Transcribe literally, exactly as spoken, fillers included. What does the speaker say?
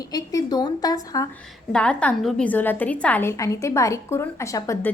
एक ते दोन तास हा डाळ तांदूळ भिजवला तरी चालेल आणि ते बारीक करून अशा पद्धतीने.